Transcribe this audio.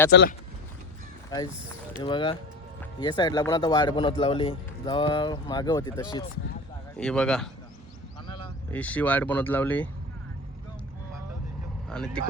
या चला. गाईज, हे बघा, या साईडला पण आता वाट बनवत लावली, जेव्हा मागं होती तशीच. हे बघा, अशी वाट बनवत लावली आणि तिकडून.